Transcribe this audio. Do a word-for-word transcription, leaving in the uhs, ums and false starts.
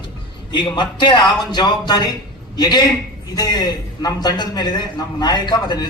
ಈಗ ಮತ್ತೆ ಆ ಒಂದು ಜವಾಬ್ದಾರಿ ಎಗೈನ್ ಇದೇ ನಮ್ಮ ತಂಡದ ಮೇಲಿದೆ. ನಮ್ಮ ನಾಯಕ ಮತ್ತೆ.